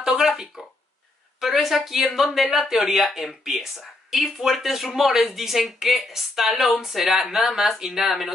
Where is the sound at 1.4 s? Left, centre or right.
Centre.